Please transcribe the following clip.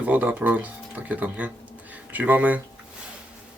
Woda, prąd, takie tam, nie? Czyli mamy.